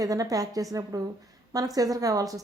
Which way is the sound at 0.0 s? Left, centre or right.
Right.